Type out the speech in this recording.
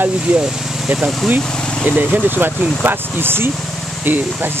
La rivière est en crue et les gens de Saint-Martin passent ici et passent.